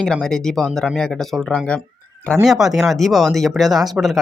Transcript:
அப்படிங்கிற மாதிரி தீபா வந்து ரம்யா கிட்ட சொல்கிறாங்க. ரம்யா பார்த்தீங்கன்னா தீபா வந்து எப்படியாவது ஹாஸ்பிட்டலுக்கு.